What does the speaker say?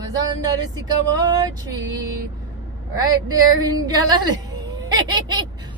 Was under the sycamore tree, right there in Galilee.